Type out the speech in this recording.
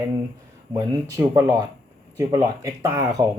เหมือนชิวประหลอด ชิวประหลอดเอ็กตาของ